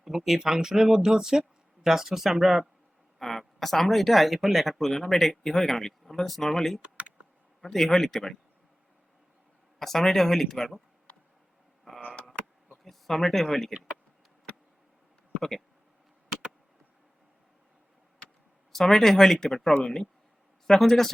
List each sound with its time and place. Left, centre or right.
0.0 s speech: centre
3.2 s speech: centre
6.8 s computer keyboard: right
7.6 s speech: centre
9.7 s speech: centre
11.9 s a sound: left
12.8 s speech: centre
15.3 s a sound: centre
18.7 s speech: centre
19.8 s speech: centre